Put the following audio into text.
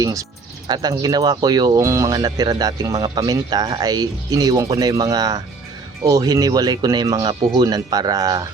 At ang ginawa ko yung mga natira dating mga paminta ay iniwan ko na yung mga o hiniwalay ko na yung mga puhunan para